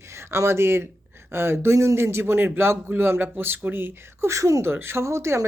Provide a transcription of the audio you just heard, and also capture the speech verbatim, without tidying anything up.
আমাদের দৈনন্দিন জীবনের ব্লগগুলো আমরা পোস্ট করি, খুব সুন্দর। স্বভাবতই আমরা।